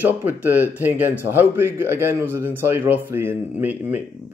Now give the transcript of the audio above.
Up with the thing again. So how big again was it inside roughly in?